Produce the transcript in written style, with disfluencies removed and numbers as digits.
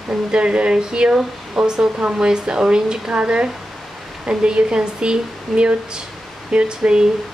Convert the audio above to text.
And the heel also come with the orange color, and you can see Mutely.